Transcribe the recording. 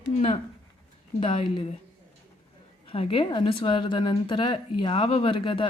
ಣ, ಡ ಇಲ್ಲಿದೆ. ಹಾಗೆ ಅನುಸ್ವಾರದ ನಂತರ ಯಾವ ವರ್ಗದ